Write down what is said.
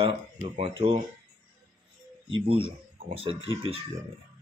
Le pointeau, il bouge. Il commence à être grippé celui-là.